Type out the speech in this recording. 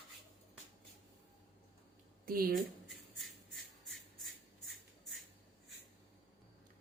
तीळ.